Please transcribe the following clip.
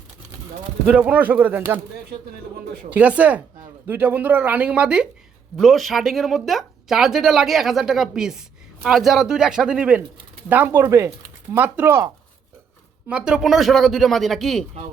দুটো 1500 করে দেন, যান। দুটো একসাথে নিলে 1500। ঠিক আছে। হ্যাঁ ভাই। দুইটা বন্ধুরা রানিং মাদি, ব্লো শার্টিংয়ের মধ্যে, চার্জ যেটা লাগে 1000 টাকা পিস। আর যারা দুইটা একসাথে নেবেন দাম পড়বে মাত্র মাত্র 1500 টাকা দুইটা মাদি নাকি? হ্যাঁ।